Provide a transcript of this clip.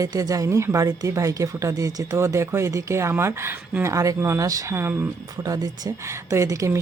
যাইনি, বাড়িতেই ভাইকে ফোঁটা দিয়েছি। তো দেখো এদিকে আমার আরেক ননাস ফোঁটা দিচ্ছে। তো এদিকে।